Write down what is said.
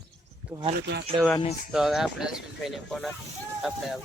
તો હાલો, તો આપણે હવે તો હવે આપણે અશ્વિનભાઈને ફોન આપી આપણે.